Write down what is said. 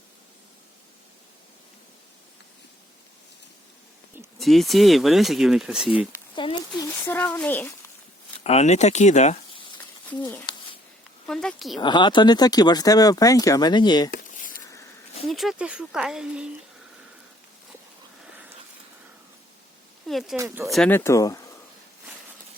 Ці, подивись, які вони красиві. Це не ті, все равни. А не такі, да? Ні. Вон такі. Ага, то не такі, бачиш, у тебе опеньки, а в мене ні. Нічого ти шукати не вмієш. Ні, це не той. Це не то.